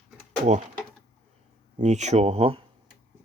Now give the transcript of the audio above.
О, нічого.